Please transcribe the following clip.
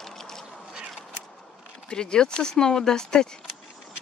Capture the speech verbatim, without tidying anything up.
Придется снова достать.